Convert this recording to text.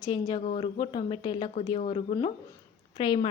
Change ಆಗೋವರೆಗೂ, tomato ಎಲ್ಲ ಕುದಿಯೋವರೆಗೂ fry.